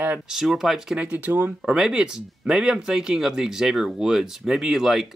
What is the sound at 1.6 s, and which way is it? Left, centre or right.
Speech, centre.